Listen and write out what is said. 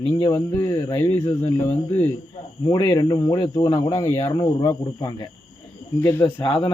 நீங்கள் வந்து ரயில்வே ஸ்டேஷனில் வந்து மூடையை 2 மூடையை தூக்கினா கூட அங்கே 200 ரூபா கொடுப்பாங்க. இங்கே இந்த சாதனை.